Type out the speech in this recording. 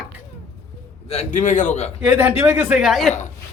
ডিমে গেল গা। এই দেখেন ডিমে গেছে গা। হ্যাঁ।